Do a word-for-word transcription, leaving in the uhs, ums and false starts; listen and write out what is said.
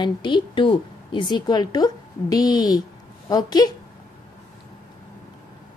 Ninety two is equal to D. Okay.